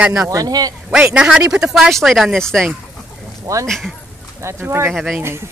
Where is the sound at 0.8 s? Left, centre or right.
Centre.